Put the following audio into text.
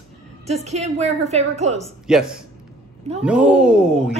Does Kim wear her favorite clothes? Yes. No. No.